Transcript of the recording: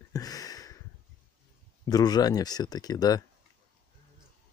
Дружане все-таки, да?